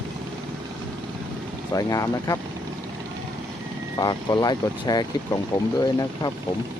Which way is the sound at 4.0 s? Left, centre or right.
Centre.